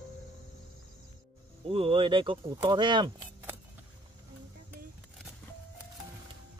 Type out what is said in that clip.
Ui ôi, đây có củ to thế em.